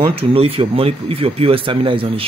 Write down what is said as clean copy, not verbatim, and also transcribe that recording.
Want to know if your POS terminal is on.